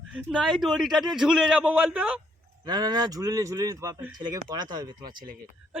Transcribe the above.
না এই দড়িটা দিয়ে ঝুলে যাবো বলতো? না না না, ঝুলে নি, ঝুলে নি, তোমার ছেলেকে পড়াতে হবে, তোমার ছেলেকে।